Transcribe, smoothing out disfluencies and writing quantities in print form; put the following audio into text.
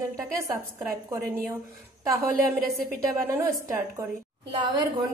চ্যানেলটাকে সাবস্ক্রাইব করে নিও। তাহলে আমি রেসিপিটা বানানো স্টার্ট করি। লাউয়ের ঘন্ট।